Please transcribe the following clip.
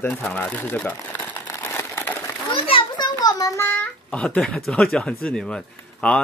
登场啦，就是这个。主角不是我们吗？哦，对，主角是你们。好。